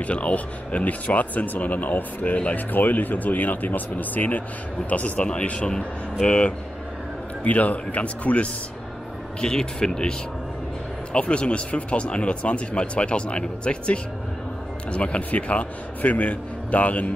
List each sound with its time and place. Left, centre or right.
0.0 s speech: left
11.1 s speech: left